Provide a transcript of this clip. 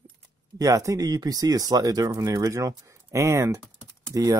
Yeah, I think the UPC is slightly different from the original, and the